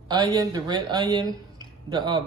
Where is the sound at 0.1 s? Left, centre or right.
Centre.